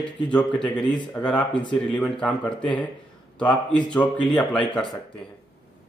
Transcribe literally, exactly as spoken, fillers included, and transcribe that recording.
की job categories, अगर आप इनसे रिलेवेंट काम करते हैं तो आप इस जॉब के लिए अप्लाई कर सकते हैं।